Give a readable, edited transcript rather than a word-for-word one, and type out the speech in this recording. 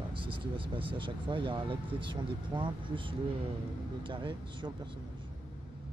C'est ce qui va se passer à chaque fois. Il y aura la détection des points plus le carré sur le personnage.